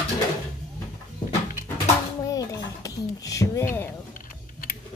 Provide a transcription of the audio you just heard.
Murder came true.